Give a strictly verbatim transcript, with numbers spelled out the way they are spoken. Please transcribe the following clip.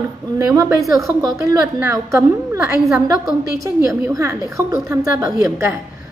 Nếu mà bây giờ không có cái luật nào cấm là anh giám đốc công ty trách nhiệm hữu hạn lại không được tham gia bảo hiểm cả.